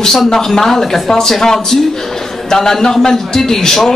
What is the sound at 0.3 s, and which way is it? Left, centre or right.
A man's voice, centre.